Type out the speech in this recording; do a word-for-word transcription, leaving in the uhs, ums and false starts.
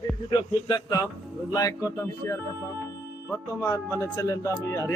Video খুব দেখতাম, like করতাম, শেয়ার করতাম। বর্তমান মানে চ্যানেলটা আমি হারিয়ে।